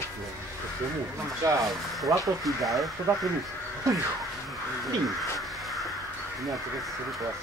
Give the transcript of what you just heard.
Ciao. S-o luat-o pe daie, s-o dat în ușă. Bine. Bineînțeles, sărit la.